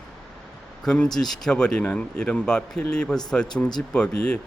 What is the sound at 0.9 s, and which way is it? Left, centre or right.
Speech, centre.